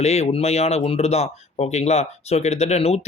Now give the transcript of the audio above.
உண்மையான ஒன்று தான். ஓகேங்களா? ஸோ கிட்டத்தட்ட 100.